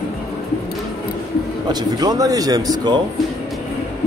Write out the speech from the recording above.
Znaczy, wygląda nieziemsko.